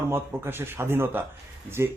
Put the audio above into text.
মত প্রকাশের স্বাধীনতা যে।